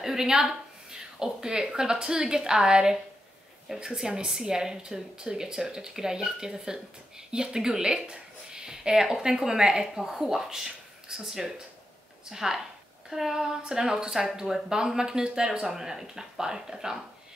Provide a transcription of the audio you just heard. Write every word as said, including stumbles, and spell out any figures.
Urringad. Och eh, själva tyget är, jag ska se om ni ser hur tyget ser ut. Jag tycker det är jätte, jättefint. Jättegulligt. Eh, och den kommer med ett par shorts som ser ut så här. Tada! Så den har också så här då ett band man knyter och så har den även knappar där fram.